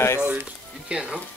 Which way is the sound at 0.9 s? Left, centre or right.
Centre.